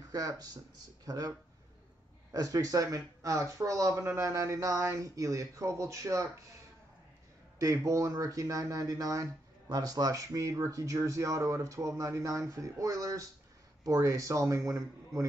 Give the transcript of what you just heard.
Caps since it cut out. SP Excitement, Alex Frolov in a 999. Ilya Kovalchuk. Dave Bolland, rookie, 999. Ladislav Schmid, rookie jersey auto out of 1299 for the Oilers. Borje Salming winning